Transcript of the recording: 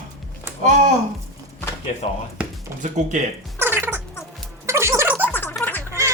โอ้ เกรด2อะ ผมสกูเกต